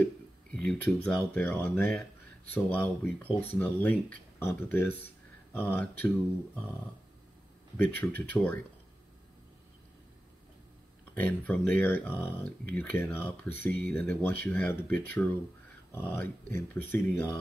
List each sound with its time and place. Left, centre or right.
0.0 s a sound: centre
1.0 s speech: centre
7.7 s speech: centre
11.1 s speech: centre